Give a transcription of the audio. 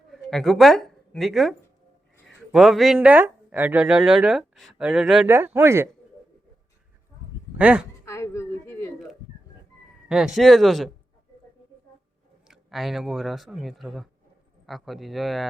કૃપા દીકુ ગોવિંદા અડડડડ અડડડ શું છે? હે હે સીએ જોશે. આઈને બહુ રસ હો મિત્રો, તો આખો દી જોયા.